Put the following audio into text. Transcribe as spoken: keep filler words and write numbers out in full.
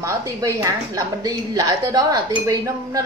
Mở tivi hả, là mình đi lại tới đó là tivi nó nó.